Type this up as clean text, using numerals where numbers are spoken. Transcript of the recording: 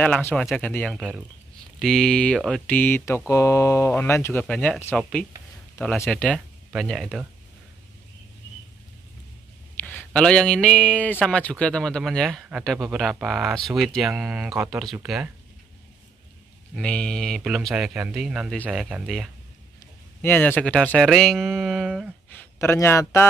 Langsung aja ganti yang baru. Di toko online juga banyak, Shopee atau Lazada banyak itu. Kalau yang ini sama juga teman-teman ya, ada beberapa switch yang kotor juga. Ini belum saya ganti, nanti saya ganti ya. Ini hanya sekedar sharing. Ternyata